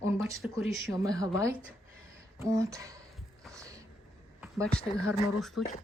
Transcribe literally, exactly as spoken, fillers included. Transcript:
Он, бачите, коричневий мегавайт. От. Бачите, як гарно ростуть.